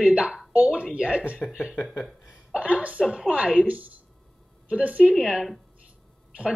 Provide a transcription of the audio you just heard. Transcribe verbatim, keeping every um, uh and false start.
That old yet. But I'm surprised for the senior.